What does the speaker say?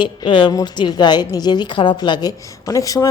মূর্তির গায়ে নিজেরই খারাপ লাগে অনেক সময়।